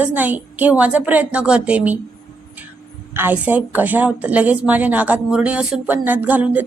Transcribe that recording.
नाही. केव्हाचा प्रयत्न करते मी. आईसाहेब कशा लगेच माझ्या नाकात मुरणी असून पण नथ घालून देतात.